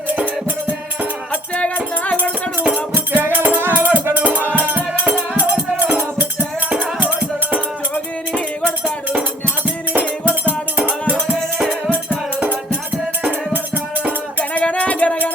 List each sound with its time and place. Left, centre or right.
1.3 s music: left
2.9 s music: right
10.2 s music: right
14.5 s music: left